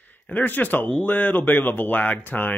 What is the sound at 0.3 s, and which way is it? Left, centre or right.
Speech, left.